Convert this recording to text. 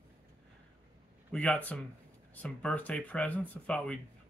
We got some birthday presents. I thought we'd